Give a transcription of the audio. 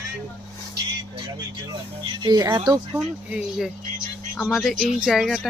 এই এতক্ষণ এই যে আমাদের এই জায়গাটা।